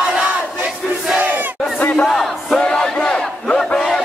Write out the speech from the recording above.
Le sida, c'est la guerre, le